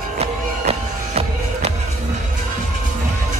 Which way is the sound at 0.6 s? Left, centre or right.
Right.